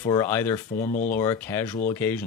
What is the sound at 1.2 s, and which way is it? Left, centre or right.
Speech, centre.